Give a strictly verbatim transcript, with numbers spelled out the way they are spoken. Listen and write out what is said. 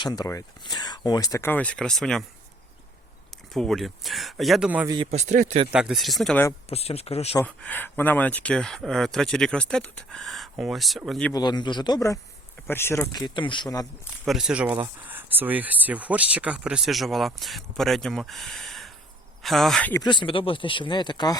Android. Ось така ось красуня Пулі. Я думав її постригти, так, десь ріснуть, але я просто вам скажу, що вона в мене тільки е, третій рік росте тут. Ось, їй було не дуже добре перші роки, тому що вона пересиджувала в своїх ці в горщиках, пересиджувала попередньому. А, і плюс мені подобалось те, що в неї така.